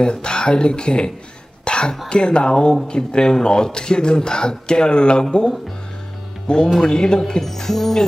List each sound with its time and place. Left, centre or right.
0.0 s speech: left
1.6 s throat clearing: left
2.0 s a woman's voice: left; by 8.0 s centre